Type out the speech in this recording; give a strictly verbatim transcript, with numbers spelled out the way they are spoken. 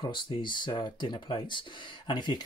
Across these uh, dinner plates. And if you